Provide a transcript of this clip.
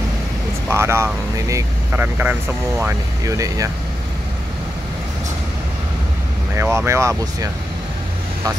Bus Padang ini keren-keren semua nih unitnya. Mewah-mewah busnya.